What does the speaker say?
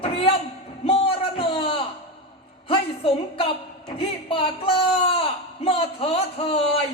เตรียมมรณา ให้สมกับที่ปากกล้ามาท้าทาย